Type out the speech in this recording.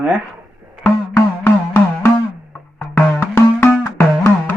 Né?